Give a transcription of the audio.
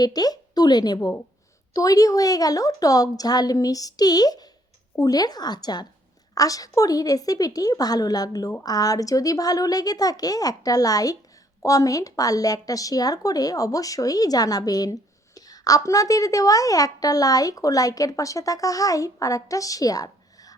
কেটে তুলে নেব। তৈরি হয়ে গেল টক ঝাল মিষ্টি কুলের আচার। আশা করি রেসিপিটি ভালো লাগলো। আর যদি ভালো লেগে থাকে একটা লাইক, কমেন্ট, পারলে একটা শেয়ার করে অবশ্যই জানাবেন। আপনাদের দেওয়ায় একটা লাইক ও লাইকের পাশে থাকা হাইপ আর একটা শেয়ার।